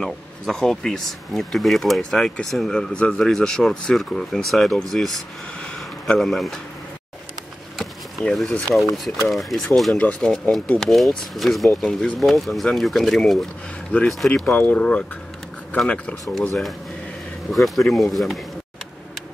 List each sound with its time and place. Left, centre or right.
0.0 s speech: centre
5.6 s a sound: centre
7.7 s a sound: centre
8.9 s speech: centre
9.9 s speech: centre
10.8 s speech: centre
14.4 s speech: left
17.5 s speech: centre